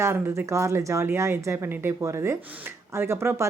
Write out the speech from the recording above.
இருந்தது. காரில் ஜாலியாக என்ஜாய் பண்ணிகிட்டே போகிறது. அதுக்கப்புறம்.